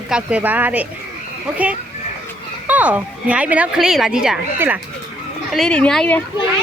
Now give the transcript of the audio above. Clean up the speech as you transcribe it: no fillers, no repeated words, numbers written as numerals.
ကောက်ွယ်ပါတဲ့။ Okay အော်အများကြီးပဲနော်ကလေးလာကြည့်ကြသိလားကလေးတွေအများကြီးပဲ။